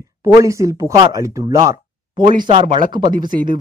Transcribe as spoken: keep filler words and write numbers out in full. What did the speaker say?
போலீசில் புகார் அளித்துள்ளார். போலீசார் வழக்கு பதிவு செய்து.